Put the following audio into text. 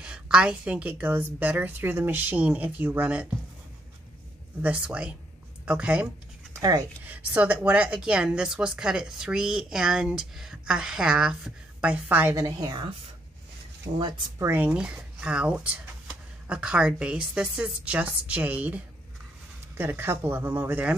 I think it goes better through the machine if you run it this way. Okay. All right. So that what, again, this was cut at 3.5 by 5.5. Let's bring out a card base. This is Just Jade. Got a couple of them over there.